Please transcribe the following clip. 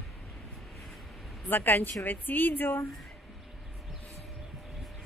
Заканчивать видео.